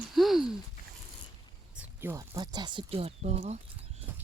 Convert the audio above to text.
สุดยอดบ่จ้า สุดยอดบ่